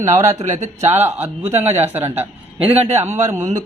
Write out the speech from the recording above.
నవరాత్రులు అయితే చాలా అద్భుతంగా చేస్తారంట. ఎందుకంటే అమ్మవారు ముందు.